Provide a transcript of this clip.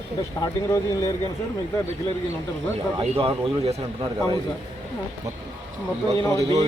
అంటే స్టార్టింగ్ రోజు ఏం లేరు కానీ సార్, మిగతా రెగ్యులర్గా ఈయన ఉంటారు సార్. 5-6 రోజులు చేస్తారంటున్నారు కదా. ఇది అవును సార్. మొత్తం మొత్తం ఈయన ఎన్ని రోజులు?